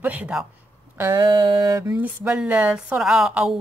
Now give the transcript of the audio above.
بوحدها. بالنسبة للسرعه أو.